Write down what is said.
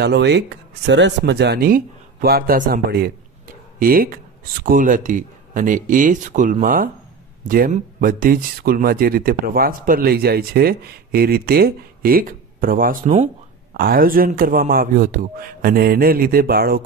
ચાલો એક સરસ મજાની વાર્તા સાંભળીએ. એક સ્કૂલ હતી અને એ સ્કૂલમાં જેમ બધી જ સ્કૂલમાં જે રીતે પ્રવાસ પર લઈ જાય છે એ રીતે એક પ્રવાસનું આયોજન કરવામાં આવ્યું હતું અને એને લીધે બાળકો.